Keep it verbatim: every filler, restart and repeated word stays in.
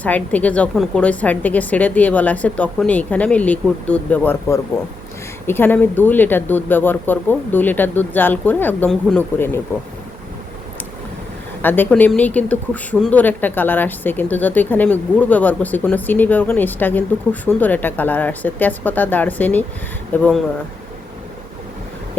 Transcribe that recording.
Side থেকে যখন কড়াই সাইড থেকে ছেড়ে দিয়ে বলা আছে, তখনই এখানে আমি লিকুইড দুধ ব্যবহার করব। এখানে আমি দুই লিটার দুধ ব্যবহার করব। দুই লিটার দুধ জাল করে একদম ঘন করে নেব। আর দেখুন, এমনিই কিন্তু খুব সুন্দর একটা কালার আসছে, কিন্তু যত এখানে আমি গুড় ব্যবহার করছি, কোনো চিনি ব্যবহার করি, এক্সট্রা কিন্তু খুব সুন্দর একটা কালার আসছে। তেজপাতা, দারচিনি এবং।